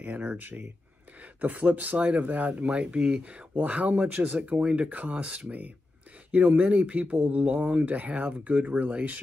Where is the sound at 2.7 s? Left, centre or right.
Right.